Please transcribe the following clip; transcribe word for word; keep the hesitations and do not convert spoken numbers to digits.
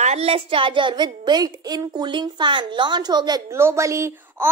Wireless charger with built in cooling fan launch हो गया globally.